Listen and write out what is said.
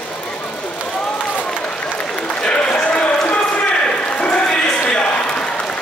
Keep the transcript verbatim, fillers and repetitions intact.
여러분 다시 한번 큰 박수를 부탁드리겠습니다.